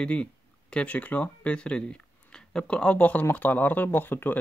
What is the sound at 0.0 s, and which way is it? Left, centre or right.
Speech, centre.